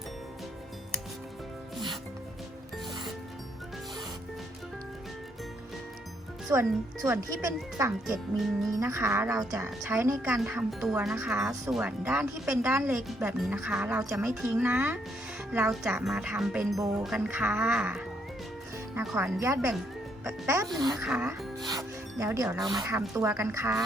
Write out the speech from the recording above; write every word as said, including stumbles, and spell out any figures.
ส่วนส่วนที่เป็นฝั่งเจ็ดมิลนี้นะคะ เราจะใช้ในการทำตัวนะคะ ส่วนด้านที่เป็นด้านเล็กแบบนี้นะคะ เราจะไม่ทิ้งนะ เราจะมาทำเป็นโบกันค่ะ นะขออนุญาตแบ่งแป๊บนึงนะคะ แล้วเดี๋ยวเรามาทำตัวกันค่ะ